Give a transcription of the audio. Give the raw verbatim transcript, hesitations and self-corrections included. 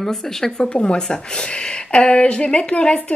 C'est à chaque fois pour moi ça. Euh, je vais mettre le reste.